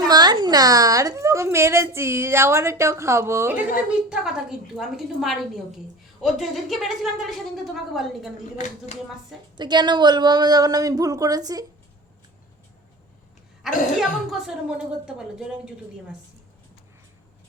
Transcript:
মার না, আরে তুই তোকে মেরেছিস, আবার একটাও খাবো। এটা কিন্তু মিথ্যা কথা, কিন্তু আমি কিন্তু মারিনি ওকে। ও যেদিনকে মেরেছিলাম তাহলে সেদিনকে তোমাকে বলেনি কেন দিদিভাই জুতো দিয়ে মারছে? তো কেন বলবো আমি যখন আমি ভুল করেছি? আর কি এমন করছে ওরা মনে করতে পারলো যে ওরা আমি জুতো দিয়ে মারছি?